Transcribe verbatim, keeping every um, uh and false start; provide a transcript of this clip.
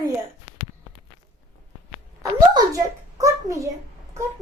Ya. Ne olacak? Korkmayacağım.